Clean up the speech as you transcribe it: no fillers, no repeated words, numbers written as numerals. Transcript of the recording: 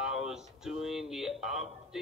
I was doing the update.